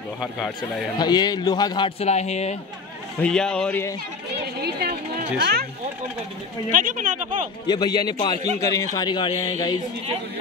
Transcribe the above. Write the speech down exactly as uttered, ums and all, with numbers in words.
लोहार घाट से लाए हैं। ये लोहा घाट से लाए हैं भैया। और ये ये भैया ने पार्किंग करे हैं, सारी गाड़ियां हैं गाइस।